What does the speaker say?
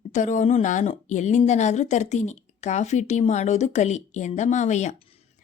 ತರೋನು ನಾನು, ಎಲ್ಲಿಂದನಾದರೂ ತರ್ತೀನಿ. Coffee tea ಮಾಡೋದು ಕಲಿ ಎಂದ ಮಾವಯ್ಯ.